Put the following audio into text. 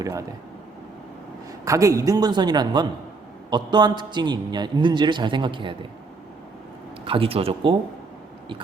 그려야 돼. 각의 이등분선이라는 건 어떠한 특징이 있는지를 잘 생각해야 돼. 각이 주어졌고 이